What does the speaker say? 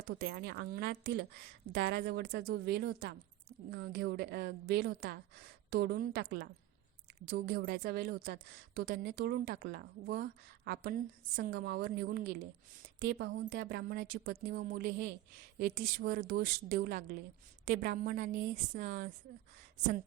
होते आणि अंगणातील दाराजवळचा जो वेल होता, वेल होता तोडून टाकला. जो घेवड्याचा वेल होता तो त्यांनी तोडून टाकला व आपण संगमावर निघून गेले. ते पाहून त्या ब्राह्मणाची पत्नी व मुले हे यतीश्वर दोष देऊ लागले. ते ब्राह्मणाने.